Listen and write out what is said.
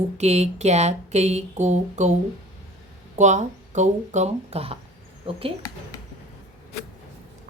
के, क्या, कै, को, कौ, क्वा, कौ, कम, कहा. ओके.